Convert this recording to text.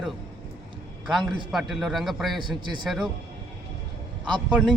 కాంగ్రెస్ పార్టీలో రంగప్రవేశం చేశారు. అప్పటి నుంచి.